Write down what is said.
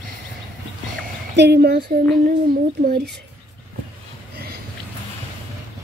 तेरी माँ से मैंने बहुत मारी से।